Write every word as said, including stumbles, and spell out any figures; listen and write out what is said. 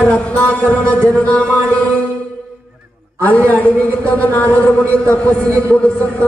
ರತ್ನಾಕರಣ ಜನನ ಮಾಡಿ ಅಲ್ಲಿ ಅಡವಿಗೆ ತಂದ ನಾರದ ಮುನಿ ತಪಸ್ಸಿಗೆ ಕುಂದಿಸಂತ.